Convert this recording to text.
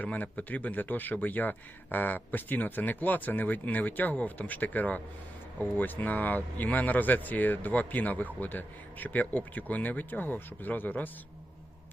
У мене потрібен для того, щоб я постійно це не клацав, не витягував там штекера. Ось, і в мене на розетці два піна виходить, щоб я оптику не витягував, щоб зразу раз.